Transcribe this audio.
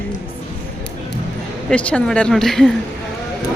ಎಷ್ಟು ಚಂದ ಮಾಡ್ಯಾರ ನೋಡ್ರಿ.